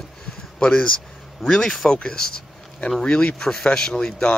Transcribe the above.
but is really focused and really professionally done.